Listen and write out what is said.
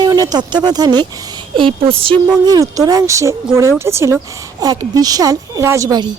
তত্ত্বাবধানে এই পশ্চিমবঙ্গের উত্তরাংশে গড়ে উঠেছিল এক বিশাল রাজবাড়ি।